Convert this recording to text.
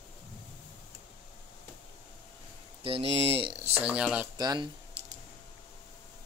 Oke, ini saya nyalakan.